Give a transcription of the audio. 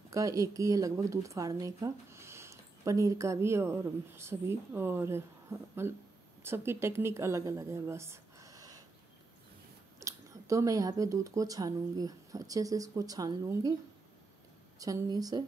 का एक ही है लगभग दूध फाड़ने का, पनीर का भी और सभी, और मतलब सबकी टेक्निक अलग अलग है बस। तो मैं यहाँ पे दूध को छानूंगी, अच्छे से इसको छान लूँगी छन्नी से।